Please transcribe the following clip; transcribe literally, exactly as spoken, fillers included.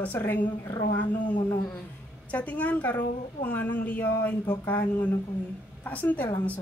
Sering roh anu ngono. Hmm. Chattingan karo wong lanang liya, inboxan ngono kuwi. Tak sentil langsung.